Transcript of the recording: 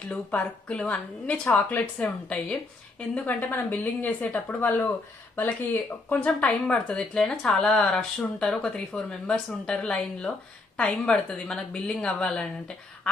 పర్కులు అన్ని చాక్లెట్సే ఉంటాయి. ఎందుకంటే మనం బిల్లింగ్ చేసేటప్పుడు వాళ్ళకి కొంచెం టైం పడుతుంది. ఎట్లయినా చాలా రష్ ఉంటారు, ఒక 3-4 మెంబర్స్ ఉంటారు లైన్లో, టైం పడుతుంది మనకు బిల్లింగ్ అవ్వాలని అంటే.